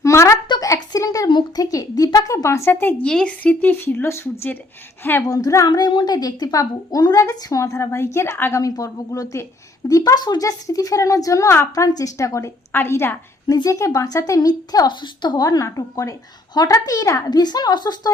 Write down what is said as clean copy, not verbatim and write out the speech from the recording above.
মারাত্মক অ্যাক্সিডেন্টের মুখ থেকে দীপাকে বাঁচাতে গিয়েই স্মৃতি ফিরল সূর্যের। হ্যাঁ বন্ধুরা, আমরা এমনটাই দেখতে পাবো অনুরাগের ছোঁয়া ধারাবাহিকের আগামী পর্বগুলোতে। দীপা সূর্যের স্মৃতি ফেরানোর জন্য আপ্রাণ চেষ্টা করে, আর ইরা নিজেকে বাঁচাতে মিথ্যে অসুস্থ হওয়ার নাটক করে। হঠাৎই ইরা ভীষণ অসুস্থ।